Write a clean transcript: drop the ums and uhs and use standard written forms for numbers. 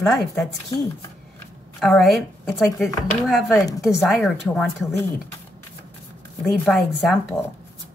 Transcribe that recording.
Life. That's key. All right? It's like you have a desire to want to lead. Lead by example.